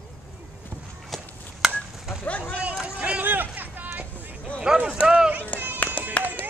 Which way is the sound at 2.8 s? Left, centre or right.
Right.